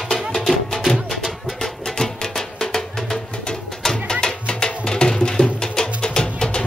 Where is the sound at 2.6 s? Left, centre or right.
Centre.